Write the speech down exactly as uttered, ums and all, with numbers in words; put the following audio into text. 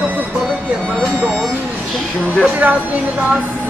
Dokuz balık yaparım da onun için. Şimdi- O biraz beni rahatsız.